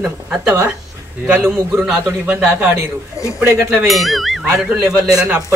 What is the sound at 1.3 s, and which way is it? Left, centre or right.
Speech, right.